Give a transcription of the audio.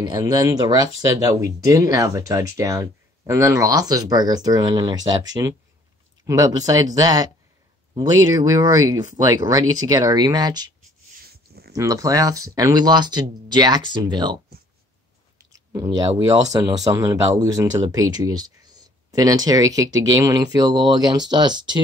And then the ref said that we didn't have a touchdown. And then Rothlisberger threw an interception. But besides that, later we were like ready to get our rematch in the playoffs, and we lost to Jacksonville. And yeah, we also know something about losing to the Patriots. Vinatieri kicked a game-winning field goal against us, too.